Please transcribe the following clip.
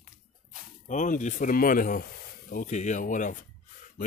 Oh, just for the money, huh? Okay, yeah, whatever. But